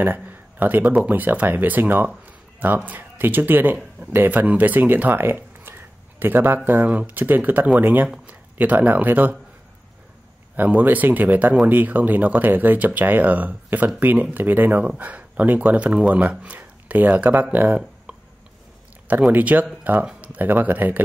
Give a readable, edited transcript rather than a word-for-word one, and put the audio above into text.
Này. Đó thì bắt buộc mình sẽ phải vệ sinh nó. Đó, thì trước tiên ấy, để phần vệ sinh điện thoại ấy, thì các bác trước tiên cứ tắt nguồn đi nhé. Điện thoại nào cũng thế thôi. Muốn vệ sinh thì phải tắt nguồn đi, không thì nó có thể gây chập cháy ở cái phần pin ấy, tại vì đây nó liên quan đến phần nguồn mà. Thì các bác tắt nguồn đi trước. Đó, để các bác có thể cái.